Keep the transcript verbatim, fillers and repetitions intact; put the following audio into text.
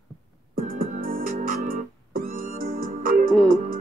Ooh.